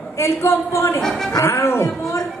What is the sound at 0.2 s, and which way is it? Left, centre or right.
A man's voice, left.